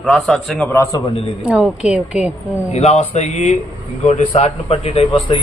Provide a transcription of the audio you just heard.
Brasso, అచ్చంగా brasso bundle ఇది. Okay okay ఇలా వస్తాయి. ఇంకోటి సాటిన్ పట్టి టైప్ వస్తాయి.